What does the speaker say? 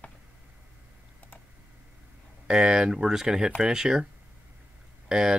And we're just going to hit finish here. And